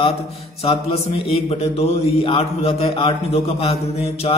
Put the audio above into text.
7 plus में 1/2 ये 8 हो जाता है, 8 में 2 का भाग देते हैं 4।